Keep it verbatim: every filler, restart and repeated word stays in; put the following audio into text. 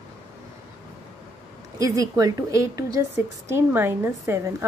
Is equal to eight two जा sixteen minus seven.